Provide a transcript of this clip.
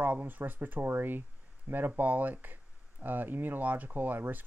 Problems, respiratory, metabolic, immunological, at risk.